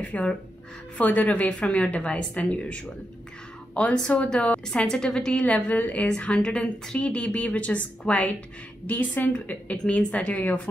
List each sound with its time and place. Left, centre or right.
0.0 s a sound: left
0.9 s a woman's voice: left
5.4 s a woman's voice: left